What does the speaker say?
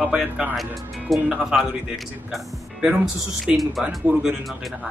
Papayat ka nga dyan kung naka-calorie deficit ka. Pero masusustain mo ba na puro ganun lang kinakain?